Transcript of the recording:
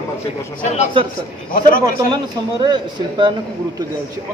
Sir, ବର୍ତ୍ତମାନ ସମୟରେ ଶିଳ୍ପାୟନକୁ ଗୁରୁତ୍ୱ ଦିଆଯାଉଛି।